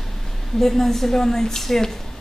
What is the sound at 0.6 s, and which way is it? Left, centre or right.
A woman's voice, centre.